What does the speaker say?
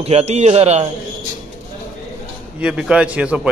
ख्याति जैसा रहा है। ये बिका है 600।